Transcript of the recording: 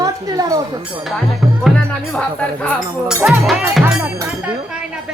ও না, আমি ভাত আর খাবো। খাই না।